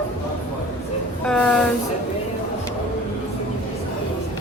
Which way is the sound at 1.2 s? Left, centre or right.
Centre.